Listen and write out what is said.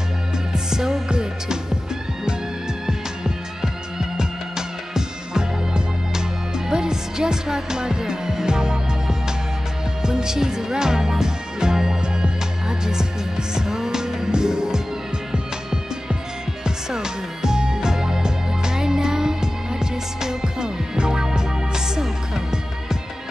It's so good to you. But it's just like my girl. When she's around me, I just feel so good. So good. But right now, I just feel cold. So cold.